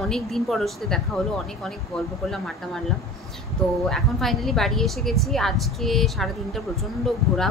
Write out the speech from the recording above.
অনেক দিন পর ওর সাথে দেখা হলো, অনেক অনেক গল্প করলাম, আড্ডা মারলাম। তো এখন ফাইনালি বাড়ি এসে গেছি। আজকে সারাদিনটা প্রচণ্ড ঘোরা।